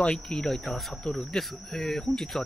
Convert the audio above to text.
IT ライターサトルです。本日は。